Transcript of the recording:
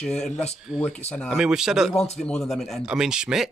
Shirt and rest will work it out. I mean, we've said we wanted it more than them in end. I mean, Schmidt.